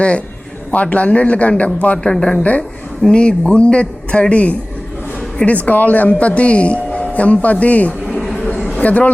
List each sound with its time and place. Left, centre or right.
0.7 s speech: left
2.0 s speech: centre
2.4 s speech: left